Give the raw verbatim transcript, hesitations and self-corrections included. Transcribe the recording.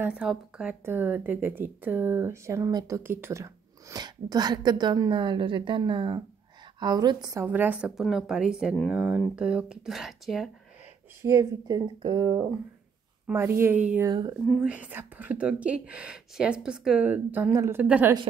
S-au apucat de gătit și anume tochitură. Doar că doamna Loredana a vrut sau vrea să pună parizer în, în tochitura aceea și evident că Mariei nu i s-a părut ok și a spus că doamna Loredana și